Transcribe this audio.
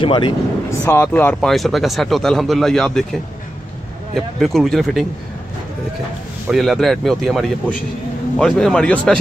हमारी 7,500 रुपये का सेट होता है अल्हम्दुलिल्लाह। ये आप देखें, ये बिल्कुल ओरिजिनल फिटिंग देखें, और ये लेदर में होती है हमारी ये पोशी। और इसमें हमारी जो स्पेशल।